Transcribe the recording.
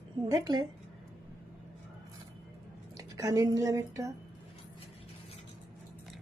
দেখলে কানের নিলাম একটা।